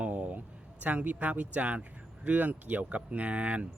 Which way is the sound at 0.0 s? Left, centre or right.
Right.